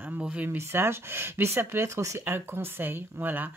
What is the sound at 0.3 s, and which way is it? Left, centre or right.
Speech, right.